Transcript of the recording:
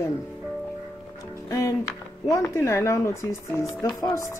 And one thing I now noticed is the first